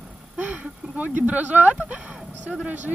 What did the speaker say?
Ноги дрожат, все дрожит.